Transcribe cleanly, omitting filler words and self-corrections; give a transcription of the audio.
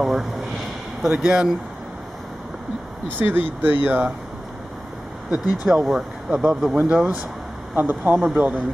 But again, you see the detail work above the windows on the Palmer Building.